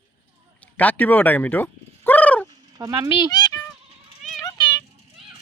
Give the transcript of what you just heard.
কাক কিভাবে ডাকে মিঠু? মাম্মি।